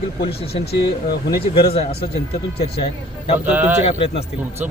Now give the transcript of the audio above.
Police स्टेशनची होण्याची गरज आहे असं जनतेतून चर्चा आहे, त्याबद्दल तुमचे काय प्रयत्न असतील? तुमचं.